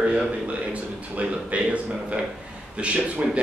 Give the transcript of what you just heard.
Area. They exited Tulalip Bay, as a matter of fact. The ships went